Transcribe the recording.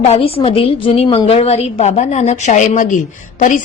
22 मधील जुनी मंगळवारी बाबा नानक शाळेमागील परिसर.